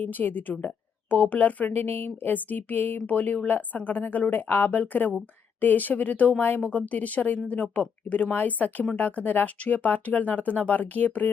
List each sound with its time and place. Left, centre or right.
0.0 s speech: left